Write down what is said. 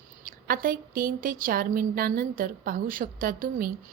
आता एक 3 ते 4 मिनिटांनंतर पाहू शकता तुम्ही.